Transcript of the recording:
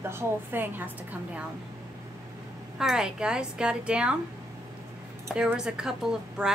The whole thing has to come down. Alright guys, got it down. There was a couple of